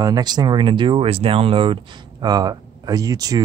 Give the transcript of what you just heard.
Next thing we're going to do is download a YouTube.